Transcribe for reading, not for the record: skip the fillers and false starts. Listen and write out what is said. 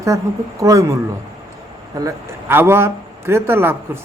হবে ক্রয় মূল্য। তাহলে আবার ক্রেতা লাভ করছে।